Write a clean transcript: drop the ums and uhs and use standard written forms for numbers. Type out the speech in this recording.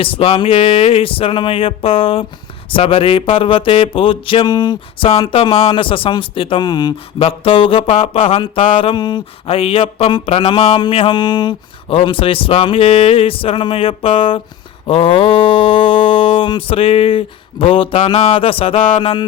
స్వామియే శరణమయ్యప్ప. శబరి పర్వతే పూజ్యం శాంతమానస సంస్థితం భక్తౌఘ పాపహంతారం అయ్యప్పం ప్రణమామ్యహం. ఓం శ్రీ స్వామియే శరణమయ్యప్ప. ఓం శ్రీ భూతనాథ సదానంద.